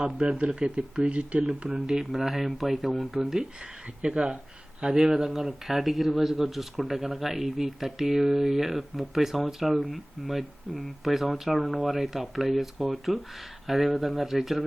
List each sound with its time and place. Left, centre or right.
0.3 s speech: centre
1.9 s speech: centre